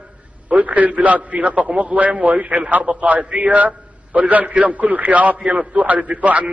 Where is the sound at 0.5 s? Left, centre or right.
Right.